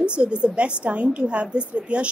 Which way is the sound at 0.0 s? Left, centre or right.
Right.